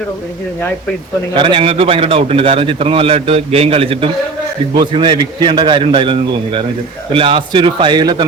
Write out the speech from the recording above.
എനിക്ക് ഞാൻ ഇപ്പൊ നിങ്ങൾ കാരണം ഞങ്ങൾക്ക് ഭയങ്കര ഡൗട്ട് ഉണ്ട്. കാരണം ഇത്ര നല്ലതായിട്ട് ഗെയിം കളിച്ചിട്ടും ബിഗ് ബോസിൽ നിന്ന് എവിക്ട് ചെയ്യേണ്ട കാര്യം ഉണ്ടായില്ലെന്ന് തോന്നുന്നു. കാരണം ലാസ്റ്റ് ഒരു 5-ലെത്തേണ്ട.